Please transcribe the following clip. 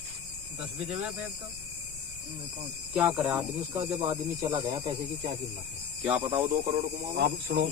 10 भी देवे फिर तो। क्या करे आदमी उसका, जब आदमी चला गया, पैसे की क्या कीमत है? क्या पता वो 2 करोड़ कमावे। आप सुनो।